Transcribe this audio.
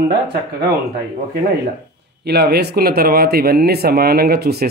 చక్కగా ఉంటాయి. ఓకేనా? ఇలా వేసుకున్న తర్వాత ఇవన్నీ సమానంగా చూసే.